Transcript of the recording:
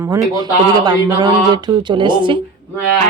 এদিকে ব্রাহ্মণ জেঠু চলে এসেছে।